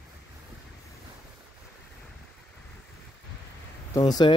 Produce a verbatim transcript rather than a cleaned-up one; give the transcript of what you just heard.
Entonces,